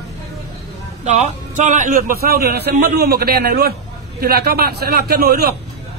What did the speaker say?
Đó, cho lại lượt một sau thì nó sẽ mất luôn một cái đèn này luôn. Thì là các bạn sẽ là kết nối được.